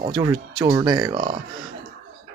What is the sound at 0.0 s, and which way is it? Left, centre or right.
Speech, centre.